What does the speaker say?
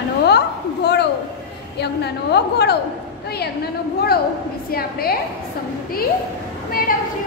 ઘોડો, યજ્ઞનો ઘોડો. તો યજ્ઞનો ઘોડો વિશે આપણે સમજૂતી મેળવશું.